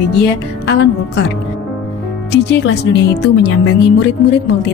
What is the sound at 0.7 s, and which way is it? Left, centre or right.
Speech, left.